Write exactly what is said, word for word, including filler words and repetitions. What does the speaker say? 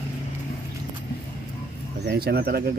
Pasensya na talaga.